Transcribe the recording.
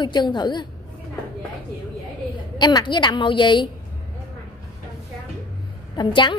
Chân thử. Em mặc với đầm màu gì? Đầm trắng.